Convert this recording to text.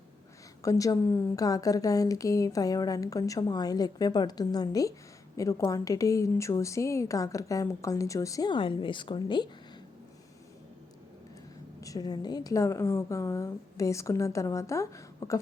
కొంచెం కాకరకాయలకి ఫ్రై అవ్వడానికి కొంచెం ఆయిల్ ఎక్కువే పడుతుందండి. మీరు క్వాంటిటీని చూసి, కాకరకాయ ముక్కల్ని చూసి ఆయిల్ వేసుకోండి. చూడండి, ఇట్లా వేసుకున్న తర్వాత ఒక